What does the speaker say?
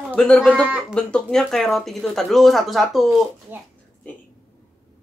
Bener bentuknya kayak roti gitu. Tadi dulu satu-satu. Ya. Nih.